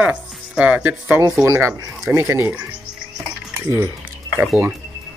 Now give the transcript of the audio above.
7200นะครับก็มีแค่นี้ ครับผม